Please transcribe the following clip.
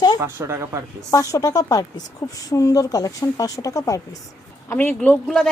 500 টাকা per piece. 500 টাকা per piece. খুব সুন্দর কালেকশন, 500 টাকা পার পিস। আমি এই গ্লোবগুলো।